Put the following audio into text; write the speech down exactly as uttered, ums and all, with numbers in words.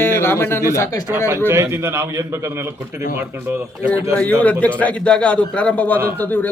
ರಾಮಣ್ಣನು ಸಾಕಷ್ಟು ಓಡಾಡಿದ್ರು. ಪಂಚಾಯತಿಂದ ನಾವು ಏನ್ ಬೇಕಾದನ್ನೆಲ್ಲ ಕೊಟ್ಟಿದೀವಿ ಮಾಡ್ಕೊಂಡು. ಇವರು ಅಧ್ಯಕ್ಷರಾಗಿದ್ದಾಗ ಅದು ಪ್ರಾರಂಭವಾದಂಥದ್ದು. ಇವರೆಲ್ಲ.